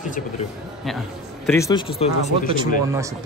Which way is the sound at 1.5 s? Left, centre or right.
Centre.